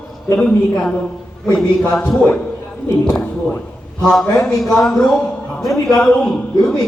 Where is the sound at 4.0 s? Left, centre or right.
Centre.